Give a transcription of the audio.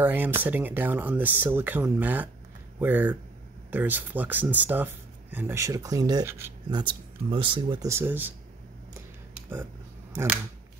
I am setting it down on this silicone mat where there's flux and stuff, and I should have cleaned it, and that's mostly what this is. But I don't know.